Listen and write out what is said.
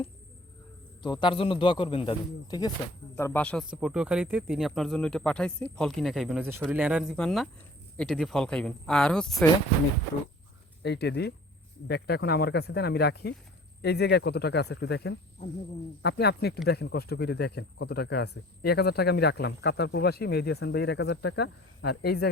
তো তার জন্য দোয়া করবেন দাদু, ঠিক আছে? তার বাসা হচ্ছে পটুয়াখালীতে, তিনি আপনার জন্য এটা পাঠাইছে। ফল কিনে খাইবেন, ওই যে শরীরে এনার্জি পান না, এটা দিয়ে ফল খাইবেন। আর হচ্ছে আমি একটু এইটা দিই, ব্যাগটা এখন আমার কাছে দেন, আমি রাখি। এই জায়গায় কত টাকা আছে একটু দেখেন। আপনি আপনি একটু দেখেন, কষ্ট করে দেখেন কত টাকা আছে। এই 1000 টাকা আমি রাখলাম, কাতার প্রবাসী মেহেদী হাসান ভাইয়ের 1000 টাকা। আর এই জায়গায়।